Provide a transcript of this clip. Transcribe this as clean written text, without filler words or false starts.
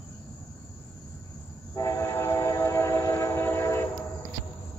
(no speech)